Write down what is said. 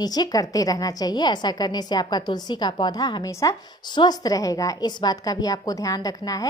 नीचे करते रहना चाहिए। ऐसा करने से आपका तुलसी का पौधा हमेशा स्वस्थ रहेगा। इस बात का भी आपको ध्यान रखना है।